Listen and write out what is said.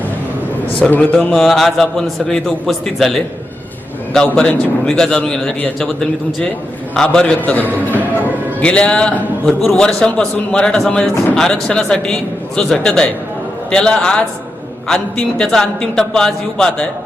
सर्वप्रथम आज आपण सगळे इथं उपस्थित झाले गावकऱ्यांची भूमिका जाणून घेण्यासाठी, याच्याबद्दल मी तुमचे आभार व्यक्त करतो. गेल्या भरपूर वर्षांपासून मराठा समाज आरक्षणासाठी जो झटत आहे त्याला आज त्याचा अंतिम टप्पा आज येऊ पाहत आहे.